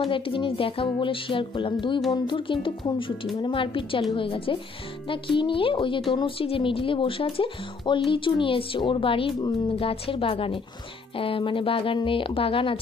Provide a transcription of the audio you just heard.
তোমাদের একটা জিনিস দেখাবো বলে শেয়ার করলাম। দুই বন্ধুর কিন্তু খুনসুটি, মানে মারপিট চালু হয়ে গেছে। না কি নিয়ে, ওই যে তনুশ্রী যে মিডিলে বসে আছে, ও লিচু নিয়ে এসছে ওর বাড়ির গাছের বাগানে, মানে বাগান আছে।